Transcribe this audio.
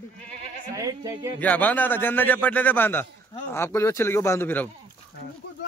घ्या, बांधा आता. ज्यांना ज्या पटले ते बांधा. आपको जो अच्छे लगे वो बांधो फिर अब.